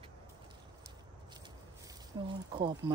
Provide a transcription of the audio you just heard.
โอ้ย ขอบใหม่